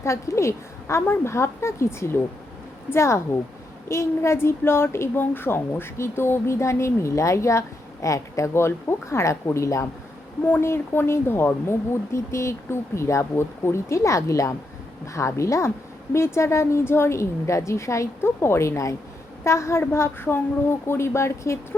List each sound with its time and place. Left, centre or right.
0.0 s speech: left
10.4 s speech: left